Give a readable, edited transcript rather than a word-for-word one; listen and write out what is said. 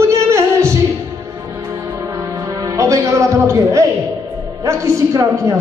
Nie me hreši. A o beng avela, phenel tuke: Ej, jaký si král, kňaz?